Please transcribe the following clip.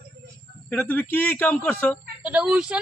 এটা তুমি কি কাম করছো? এটা উইসে।